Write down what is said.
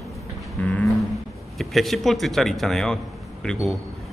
이렇게 110V짜리 있잖아요. 그리고